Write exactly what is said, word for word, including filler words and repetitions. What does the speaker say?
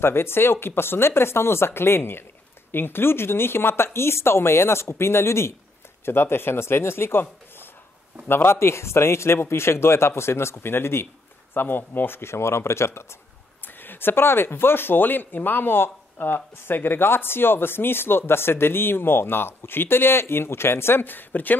Ve cejev, ki pa so neprestano zaklenjeni. In ključ do njih ima ta ista omejena skupina ljudi. Če date še naslednjo sliko, na vratih stranišč lepo piše, kdo je ta posebna skupina ljudi. Samo moški še moram prečrtati. Se pravi, v šoli imamo uh, segregacijo v smislu, da se delimo na učitelje in učence, pri čemer